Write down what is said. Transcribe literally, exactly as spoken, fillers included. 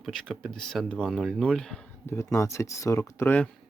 Лампочка п'ятдесят два нуль нуль, дев'ятнадцять сорок три.